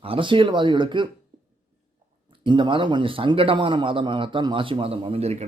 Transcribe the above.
அரசியல்வாதிகளுக்கு இந்த மாதம் கொஞ்சம் சங்கடமான மாதமாகத்தான் மாசி மாதம் அமைந்திருக்கிறது.